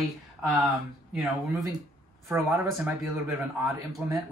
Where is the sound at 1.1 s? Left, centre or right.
Centre.